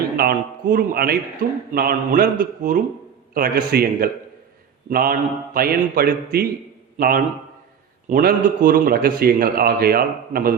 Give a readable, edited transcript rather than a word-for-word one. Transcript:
நான் கூறும் அனைத்தும் நான் உணர்ந்து கூறும் ரகசியங்கள், நான் பயன்படுத்தி நான் உணர்ந்து கூறும் ரகசியங்கள். ஆகையால் நமது